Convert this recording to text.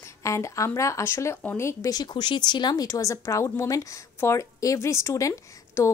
And আমরা আসলে অনেক বেশি খুশি ছিলাম। It was a proud moment for every student. তো।